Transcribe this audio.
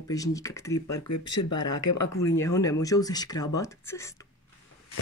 Loupežníka, který parkuje před barákem a kvůli něho nemůžou zeškrábat cestu.